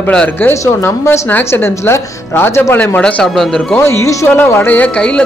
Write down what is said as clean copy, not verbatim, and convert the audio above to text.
இருக்குது. ஸோ நம்ம ஸ்நாக்ஸ் ஐட்டம்ஸில் ராஜபாளையம் வடை சாப்பிட வந்திருக்கோம். யூஸ்வலாக வடையை கையில்